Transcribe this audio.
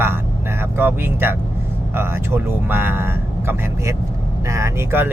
าทนะครับ ก็วิ่งจาก โชว์รูมมากำแพงเพชรนะฮะนี่ก็